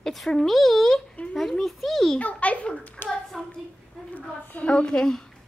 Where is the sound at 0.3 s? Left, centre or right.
Centre.